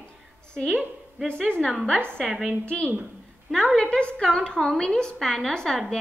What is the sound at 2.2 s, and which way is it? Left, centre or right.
A woman's voice, centre.